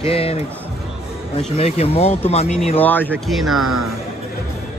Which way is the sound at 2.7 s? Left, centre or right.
Centre.